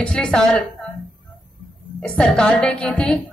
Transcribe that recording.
पिछले साल इस सरकार ने की थी।